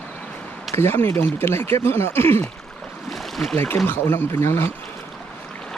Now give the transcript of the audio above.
ขยามนี่เดี๋ยวผมจะไล่เก็บนะ ไล่เก็บเขานะ มันเป็นหยังนะครับ